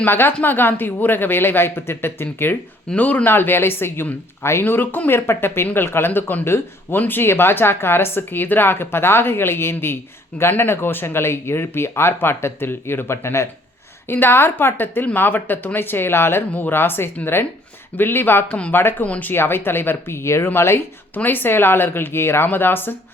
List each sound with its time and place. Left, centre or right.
0.0 s speech: left
18.4 s speech: centre
18.7 s speech: left
19.0 s speech: centre
19.3 s speech: left